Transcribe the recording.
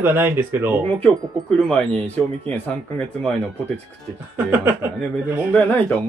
くはないんですけど。僕も今日ここ来る前に賞味期限3ヶ月前のポテチ食ってきてますからね。別に問題はないとは思